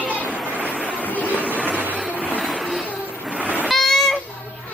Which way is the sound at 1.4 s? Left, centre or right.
Right.